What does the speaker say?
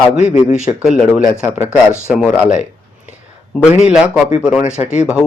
आगळी वेगळी शक्कल लढवल्याचा प्रकार समोर आलाय. बहिणीला कॉपी पुरवण्यासाठी भाऊ.